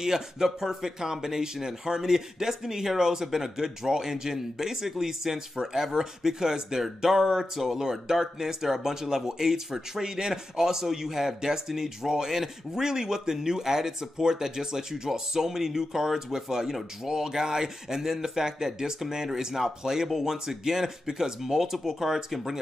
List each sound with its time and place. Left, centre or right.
0.0 s speech: centre